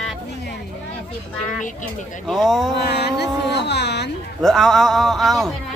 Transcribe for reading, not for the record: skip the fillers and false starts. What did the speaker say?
นี่ไง เนี่ย 10 บาท มีกินอีกอัน อ๋อ หวานนะเสือหวาน เหรอ เอา เอา เอา เอา